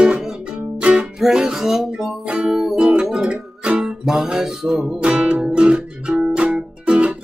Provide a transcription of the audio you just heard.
Praise the Lord, my soul.